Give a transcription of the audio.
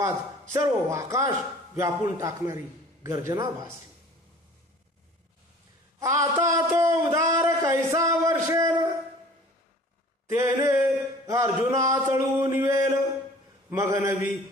सर्व आकाश व्यापून टाकणारी गर्जना भासली. आता तो उदार कैसा वर्षेल, तेने अर्जुना तळू निवेल. मग नवी.